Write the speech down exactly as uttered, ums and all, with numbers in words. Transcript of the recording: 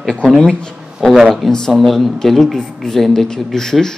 Ekonomik olarak insanların gelir düzeyindeki düşüş.